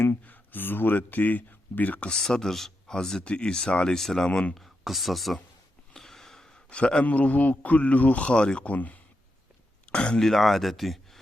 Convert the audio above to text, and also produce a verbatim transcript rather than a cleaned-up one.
Zuhur ettiği bir kıssadır Hazreti İsa Aleyhisselam'ın kıssası. فَأَمْرُهُ كُلُّهُ خَارِقٌ لِلْعَادَةِ.